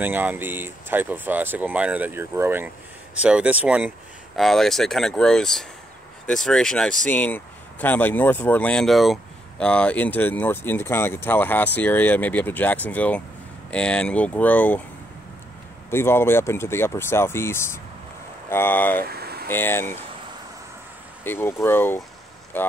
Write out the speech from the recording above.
On the type of Sabal minor that you're growing. So this one, like I said, kind of grows, this variation I've seen kind of like north of Orlando, into kind of like the Tallahassee area, maybe up to Jacksonville, and will grow, I believe, all the way up into the upper southeast, and it will grow.